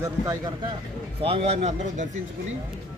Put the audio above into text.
జరుగుతాయి కనుక స్వామివారిని అందరూ దర్శించుకుని.